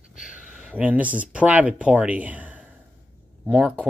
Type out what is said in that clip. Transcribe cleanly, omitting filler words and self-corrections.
And this is Private Party. Mark.